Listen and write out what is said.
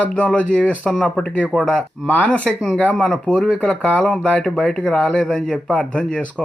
శతాబ్దంలో జీవిస్తున్నప్పటికీ కూడా మానసికంగా మన పూర్వీకుల కాలం దాటి బయటకు రాలేదని చెప్పి అర్థం చేసుకో.